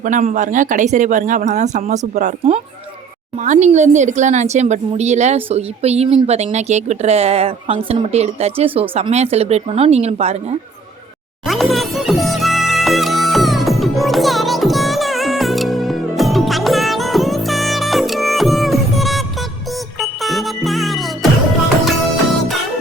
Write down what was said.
பண்ணாமல் பாருங்கள், கடைசி வரை பாருங்கள். அப்படின்னா தான் செம்ம சூப்பராக இருக்கும். மார்னிங்லேருந்து எடுக்கலாம்னு நினச்சேன், பட் முடியலை. ஸோ இப்போ ஈவினிங் பார்த்தீங்கன்னா கேக் வெட்டுற ஃபங்க்ஷன் மட்டும் எடுத்தாச்சு. ஸோ செம்மையாக செலிப்ரேட் பண்ணோம். நீங்களும் பாருங்கள்.